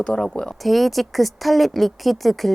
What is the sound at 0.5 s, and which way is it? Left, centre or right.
A woman's voice, centre.